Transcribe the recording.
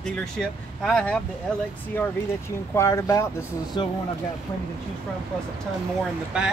Dealership. I have the LX CRV that you inquired about. This is a silver one. I've got plenty to choose from, plus a ton more in the back.